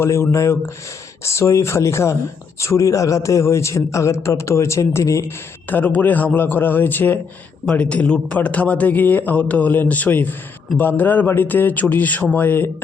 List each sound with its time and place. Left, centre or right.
0.0 s a man's voice: left
5.6 s a man's voice: left
7.6 s a man's voice: centre